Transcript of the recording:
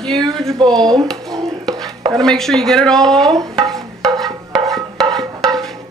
Huge bowl. Got to make sure you get it all.